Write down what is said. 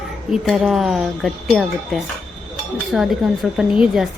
ಈ ಥರ ಗಟ್ಟಿ ಆಗುತ್ತೆ. ಸೊ ಅದಕ್ಕೆ ಒಂದು ಸ್ವಲ್ಪ ನೀರು ಜಾಸ್ತಿ.